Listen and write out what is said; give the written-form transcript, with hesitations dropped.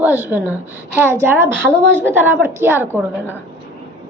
ভালোবাসবে না। হ্যাঁ, যারা ভালোবাসবে তারা আবার কেয়ার করবে না।